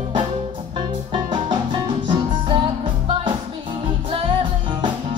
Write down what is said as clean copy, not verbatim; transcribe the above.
She'd sacrifice me gladly.